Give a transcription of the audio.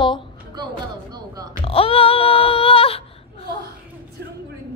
우가 우가다 우가 우가. 어머 어머 어머.